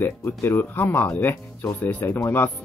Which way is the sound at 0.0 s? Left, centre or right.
Left.